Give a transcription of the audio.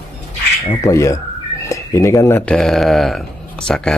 Apa ya? Ini kan ada saka.